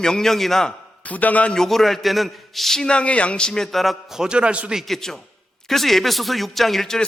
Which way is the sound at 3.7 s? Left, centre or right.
Centre.